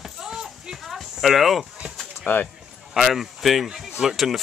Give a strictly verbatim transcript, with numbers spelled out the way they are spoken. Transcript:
Hello? Hi. I'm being looked in the